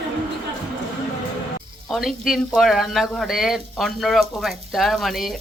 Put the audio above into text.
অনেক দিন পর রান্নাঘরে অন্যরকম একটা মানে।